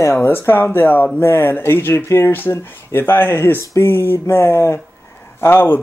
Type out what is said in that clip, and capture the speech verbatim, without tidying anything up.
Down. Let's calm down, man. A J Peterson, if I had his speed, man, I would.